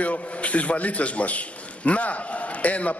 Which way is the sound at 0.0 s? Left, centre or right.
Left.